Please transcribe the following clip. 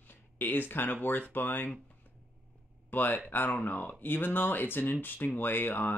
It is kind of worth buying, but I don't know. Even though it's an interesting way